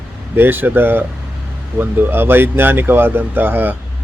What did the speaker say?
ದೇಶದ ಒಂದು ಅವೈಜ್ಞಾನಿಕವಾದಂತಹ.